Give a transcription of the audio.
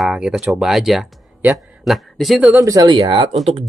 Kita coba aja ya. Nah, di sini teman-teman bisa lihat untuk